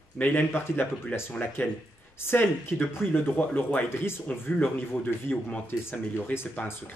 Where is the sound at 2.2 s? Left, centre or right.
Left.